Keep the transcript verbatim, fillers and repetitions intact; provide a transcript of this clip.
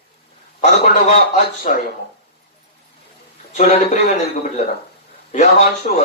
పదకొండవ అధ్యాయము చూడండి ప్రియమైన బిడ్డలారా. యోహాను.